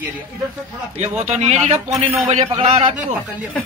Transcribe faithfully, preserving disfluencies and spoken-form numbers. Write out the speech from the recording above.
ये वो तो नहीं है जी पौने नौ बजे पकड़ा रात को।